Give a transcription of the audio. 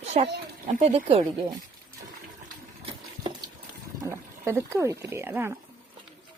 പെതുക്കെ ഒഴിക്കേ, അല്ല, പെതുക്കെ ഒഴിക്കടേ, അതാണ്.